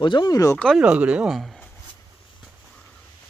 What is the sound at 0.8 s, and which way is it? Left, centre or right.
Speech, centre.